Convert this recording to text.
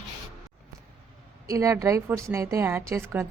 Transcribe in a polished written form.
ఇలా డ్రై ఫ్రూట్స్ని అయితే యాడ్ చేసుకున్న.